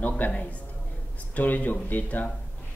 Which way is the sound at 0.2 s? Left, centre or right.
Left.